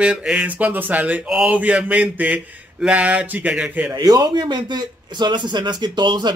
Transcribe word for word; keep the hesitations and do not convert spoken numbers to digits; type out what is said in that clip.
Es cuando sale, obviamente, la chica granjera. Y obviamente son las escenas que todos